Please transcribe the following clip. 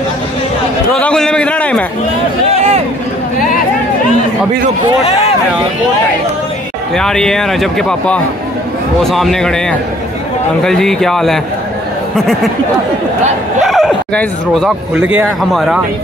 रोज़ा खुलने में कितना टाइम है अभी? तो बहुत टाइम है यार, बहुत टाइम। तो यार ये हैं रजब के पापा, वो सामने खड़े हैं। अंकल जी क्या हाल है? गाइस रोज़ा खुल गया है हमारा।